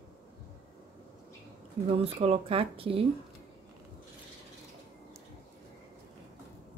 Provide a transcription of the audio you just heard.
E vamos colocar aqui.